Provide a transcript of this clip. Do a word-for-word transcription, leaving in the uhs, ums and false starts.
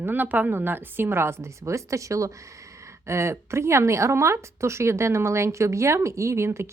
Ну, напевно, на сім разів десь вистачило. Е, приємний аромат, то що йде немаленький об'єм, і він такий.